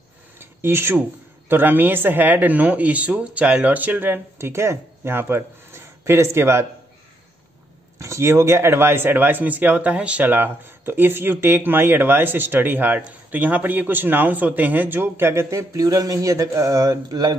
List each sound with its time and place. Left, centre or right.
0.4 s filing: right
1.5 s speech: right
8.0 s speech: right